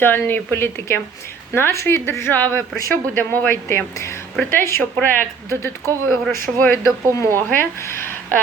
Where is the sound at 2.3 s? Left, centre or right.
Left.